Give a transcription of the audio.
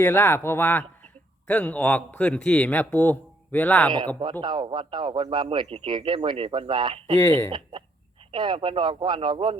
ลาเพราะว่าเทิงออกพื้นที่แม่ปูเวลาบอกกับ พ่อเต้าเพิ่นว่ามื้อสิถือได้มื้อนี้เพิ่นว่า ที่ เออเพิ่นออกฮ้อนออกร้น